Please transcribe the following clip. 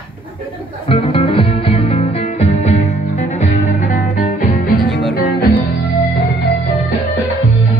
Penyanyi baru.